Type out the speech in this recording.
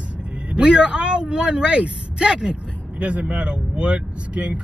We are all one race, technically. It doesn't matter what skin